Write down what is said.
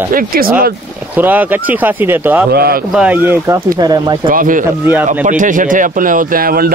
ये किस्मत। खुराक अच्छी खासी देते हो आप। रकबा ये काफी सारा माशाअल्लाह। काफी सब्जी आपने पट्ठे शट्ठे अपने होते हैं, वंडा।